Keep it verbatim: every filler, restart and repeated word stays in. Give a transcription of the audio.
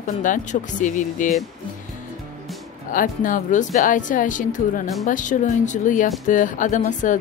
Tarafından çok sevildi. Alp Navruz ve Ayça Ayşin Turan'ın başrol oyunculuğu yaptığı Adama.